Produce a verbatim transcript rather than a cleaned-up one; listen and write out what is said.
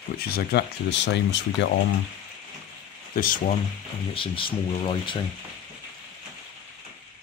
which is exactly the same as we get on this one, only it's in smaller writing.